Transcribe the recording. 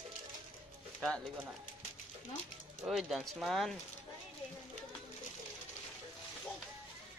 Ka, ligo na. No? Uy, dance man.